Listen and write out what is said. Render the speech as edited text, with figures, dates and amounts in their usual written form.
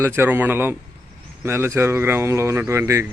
మేళ్లచెరువు మండలం మేళ్లచెరువు గ్రామంలో ఉన్నటువంటి